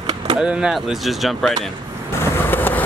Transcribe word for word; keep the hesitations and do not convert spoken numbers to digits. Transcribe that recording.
Other than that, let's just jump right in.